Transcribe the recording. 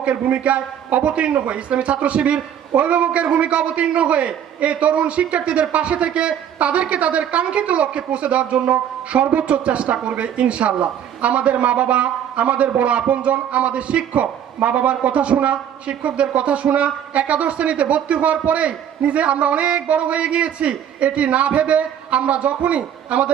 ভূমিকায় অবতীর্ণ হয়ে, ইসলামী ছাত্র শিবির অভিভাবকের ভূমিকা অবতীর্ণ হয়ে এই তরুণ শিক্ষার্থীদের পাশে থেকে তাদেরকে তাদের কাঙ্ক্ষিত লক্ষ্যে পৌঁছে দেওয়ার জন্য সর্বোচ্চ চেষ্টা করবে ইনশাআল্লাহ। আমাদের মা বাবা আমাদের বড় আপনজন, আমাদের শিক্ষক, মা বাবার কথা শোনা, শিক্ষকদের কথা শোনা, একাদশ শ্রেণীতে ভর্তি হওয়ার পরেই নিজে আমরা অনেক বড় হয়ে গিয়েছি এটি না ভেবে আমরা যখনই আমাদের